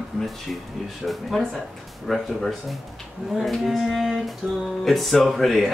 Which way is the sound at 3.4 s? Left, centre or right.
Centre.